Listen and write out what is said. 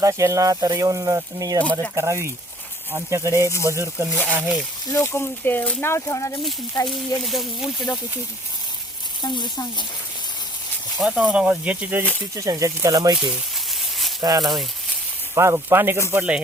असेल ना तर येऊन तुम्ही मदत करावी, आमच्याकडे मजूर कमी आहे. लोक ते नाव ठेवणारे म्हणतील काही येडे दोघे उलटे डोक्याचे. चांगलं सांगा. काय सांगा, ज्याची त्याची सिच्युएशन ज्याची त्याला माहिती आहे. काय आला होय, पाणी कमी पडलंय.